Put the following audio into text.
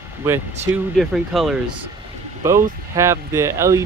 with two different colors. Both have the LED.